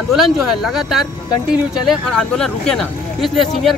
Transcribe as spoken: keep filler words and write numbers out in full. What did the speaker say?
आंदोलन जो है लगातार कंटिन्यू चले और आंदोलन रुके ना, इसलिए सीनियर।